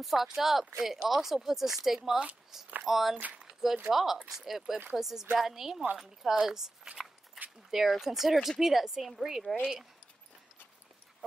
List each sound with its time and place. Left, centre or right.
0.0 s speech: centre
3.3 s a sound: centre
3.9 s speech: centre